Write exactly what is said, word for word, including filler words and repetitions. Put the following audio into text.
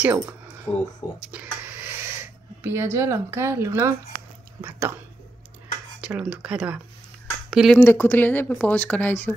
ଆଉ ଓହୋ। ପିଆଜ, ଲଙ୍କା, ଲୁଣ, ଭାତ। ଚାଲନ୍ତୁ ଖାଇଦେବା। ଫିଲ୍ମ ଦେଖୁଥିଲେ ଯେ ଏବେ ପଜ୍ କରାହେଇଛି।